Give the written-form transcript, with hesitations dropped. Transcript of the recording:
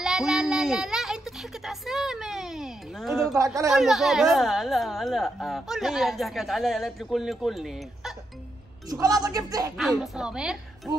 لا لا لا لا لا، انت ضحكت على سامي. انت بتضحك علي يا عم صابر؟ لا لا لا، هي اللي ضحكت علي، قالت لي كلني كلني. شوكولاتة كيف تحكي؟ عم صابر.